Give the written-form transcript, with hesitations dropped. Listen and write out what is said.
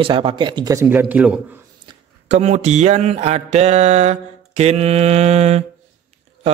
Saya pakai 39 kilo. Kemudian ada gen.